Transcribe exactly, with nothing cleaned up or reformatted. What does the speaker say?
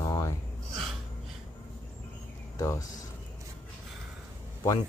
নয়, দশ।